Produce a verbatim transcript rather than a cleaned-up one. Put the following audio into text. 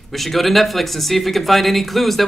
We should go to Netflix and see if we can find any clues that